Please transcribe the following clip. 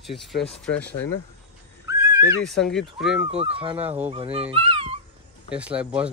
चिज fresh fresh होइन। यदि सङ्गीत प्रेमको खाना हो भने यसलाई बज्न।